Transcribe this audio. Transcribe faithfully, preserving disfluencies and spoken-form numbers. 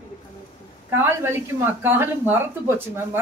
கால் வலிக்குமா? கால் மரத்து போச்சு மேம்.